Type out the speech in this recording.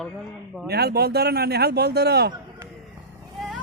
নেহাল বল ধরো না, নেহাল বল ধরো।